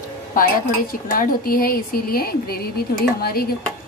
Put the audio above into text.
पाया थोड़ी चिकनाहट होती है, इसीलिए ग्रेवी भी थोड़ी हमारी।